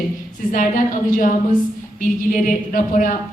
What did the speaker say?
Sizlerden alacağımız bilgileri rapora.